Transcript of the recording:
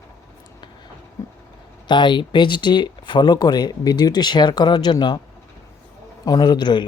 তাই পেজটি ফলো করে ভিডিওটি শেয়ার করার জন্য অনুরোধ রইল।